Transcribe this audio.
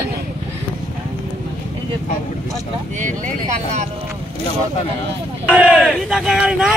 సీతక్క గారి.